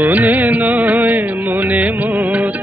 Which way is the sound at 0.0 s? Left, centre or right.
Right.